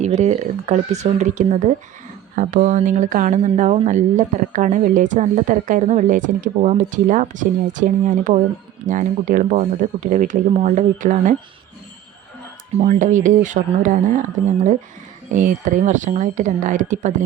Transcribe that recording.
ഇവർ കളിപ്പിച്ചുകൊണ്ടിരിക്കുന്നത്. അപ്പോൾ നിങ്ങൾ കാണുന്നുണ്ടാവും, നല്ല തിരക്കാണ്. വെള്ളിയാഴ്ച നല്ല തിരക്കായിരുന്നു. വെള്ളിയാഴ്ച എനിക്ക് പോകാൻ പറ്റിയില്ല. അപ്പോൾ ശനിയാഴ്ചയാണ് ഞാനും കുട്ടികളും പോകുന്നത്. കുട്ടിയുടെ വീട്ടിലേക്ക്, മോളുടെ വീട്ടിലാണ്. മോളുടെ വീട് ഷൊർണൂരാണ്. അപ്പോൾ ഞങ്ങൾ ഇത്രയും വർഷങ്ങളായിട്ട് 2015.